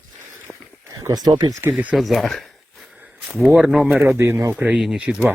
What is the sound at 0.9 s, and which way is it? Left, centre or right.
Speech, right.